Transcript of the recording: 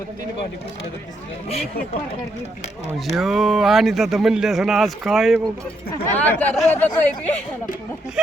म्हणजे आणि तर म्हणले असं ना आज काय बाबा. आमचा रोजच आहे ते.